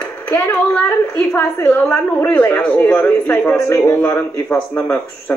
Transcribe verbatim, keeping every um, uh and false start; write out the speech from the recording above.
Yəni onların ifası ilə, onların uğuru ilə yaşayır onların ifası, onların ifasından mən xüsusən